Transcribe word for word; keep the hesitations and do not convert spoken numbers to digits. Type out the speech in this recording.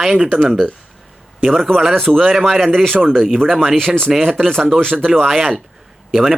കിട്ടുന്നുണ്ട്, ഇവർക്ക് വളരെ സുഖകരമായൊരു അന്തരീക്ഷമുണ്ട്. ഇവിടെ മനുഷ്യൻ സ്നേഹത്തിലും സന്തോഷത്തിലും ആയാൽ ഇവനെ.